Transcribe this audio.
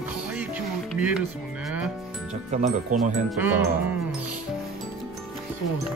可愛い木も見えるですもんね。若干なんかこの辺とか。そうです。